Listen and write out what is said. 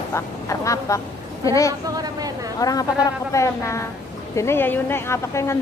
Arep ngapak. Dene orang ngapak ora kepenak. Dene ya yune ngapake.